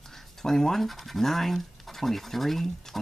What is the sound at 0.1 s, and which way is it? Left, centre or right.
Speech, centre.